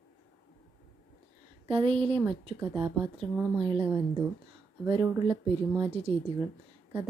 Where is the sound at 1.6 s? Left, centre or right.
Centre.